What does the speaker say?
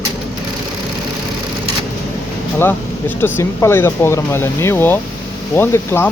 ಅಲ್ಲ, ಎಷ್ಟು ಸಿಂಪಲ್ ಇದೆ ಪ್ರೋಗ್ರಾಮಲ್ಲಿ. ನೀವು ಓನ್ಲಿ ಕ್ಲಾಂಪ್.